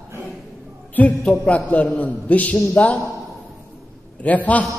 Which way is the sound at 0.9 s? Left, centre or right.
Centre.